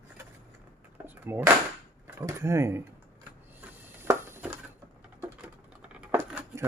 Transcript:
Is there more? Okay.